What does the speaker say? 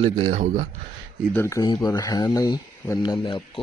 गया होगा, इधर कहीं पर है नहीं, वरना मैं आपको।